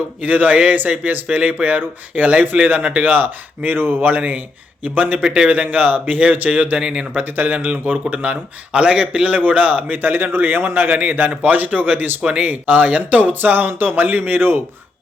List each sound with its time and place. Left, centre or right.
0.2 s speech: right
5.2 s a man's voice: centre
5.5 s speech: right
6.8 s a man's voice: right
7.3 s a man's voice: right